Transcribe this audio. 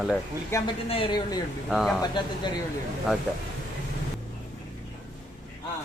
അല്ലേ? ഉലിക്കാൻ പറ്റുന്ന ചെറിയ ഉള്ളിയുണ്ട്, ഉലിക്കാൻ പറ്റാത്ത ചെറിയ ഉള്ളിയുണ്ട്. ഓക്കെ. ആ.